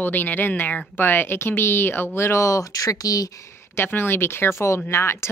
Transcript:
Holding it in there, but it can be a little tricky. Definitely be careful not to